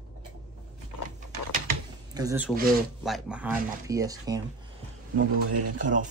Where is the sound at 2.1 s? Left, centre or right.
Centre.